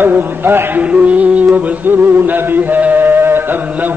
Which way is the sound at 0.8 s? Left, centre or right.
Centre.